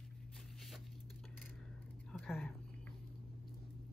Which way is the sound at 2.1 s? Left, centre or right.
Centre.